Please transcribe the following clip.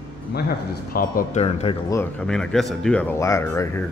I might have to just pop up there and take a look. I mean, I guess I do have a ladder right here.